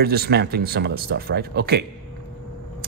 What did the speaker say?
Dismantling some of that stuff, right? Okay.